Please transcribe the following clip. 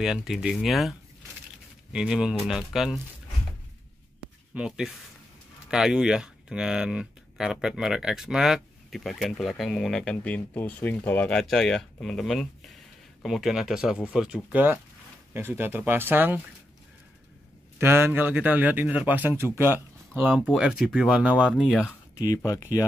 Dindingnya ini menggunakan motif kayu ya, dengan karpet merek Xmark. Di bagian belakang menggunakan pintu swing bawah kaca ya teman-teman. Kemudian ada subwoofer juga yang sudah terpasang. Dan kalau kita lihat ini terpasang juga lampu RGB warna-warni ya di bagian.